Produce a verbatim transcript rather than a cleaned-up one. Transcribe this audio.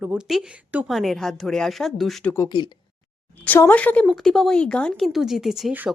চক্রবর্তী, তুফানের হাত ধরে আসা দুষ্টু কোকিল। ছ মাস আগে মুক্তি পাওয়া এই গান কিন্তু জিতেছে।